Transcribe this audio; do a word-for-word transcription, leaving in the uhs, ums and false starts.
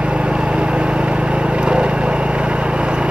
(no speech)